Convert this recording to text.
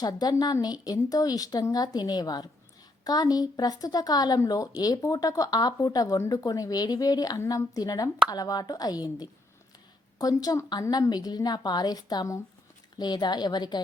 చద్దన్నాన్ని ఎంతో ఇష్టంగా తినేవారు. కానీ ప్రస్తుత కాలంలో ఏ పూటకు ఆ పూట వండుకొని వేడివేడి అన్నం తినడం అలవాటు అయ్యింది. కొంచెం అన్నం మిగిలినా పారేస్తాము, లేదా ఎవరికైనా.